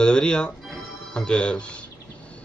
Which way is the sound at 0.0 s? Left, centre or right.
Centre.